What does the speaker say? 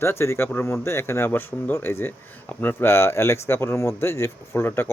Cherry কাপড়ের মধ্যে এখানে আবার সুন্দর এই যে আপনার অ্যালেক্স কাপড়ের মধ্যে যে ফোল্ডারটা।